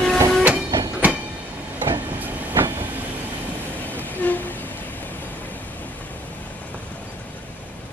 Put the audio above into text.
(no speech)